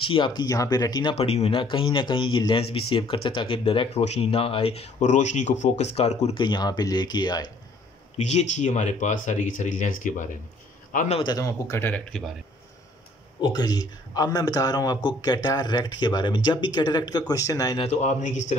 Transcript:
आपकी यहाँ पे रेटिना पड़ी हुई है ना, कहीं ना कहीं ये लेंस भी सेव करता है ताकि डायरेक्ट रोशनी ना आए और रोशनी को फोकस कर कर के यहाँ पे लेके आए। तो ये थी हमारे पास सारी की सारी लेंस के बारे में। अब मैं बताता हूँ आपको कैटारेक्ट के बारे में। ओके जी, अब मैं बता रहा हूँ आपको कैटारेक्ट के बारे में। जब भी कैटारेक्ट का क्वेश्चन आए ना तो आपने किस तरह